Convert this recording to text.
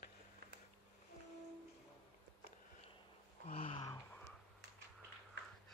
Wow.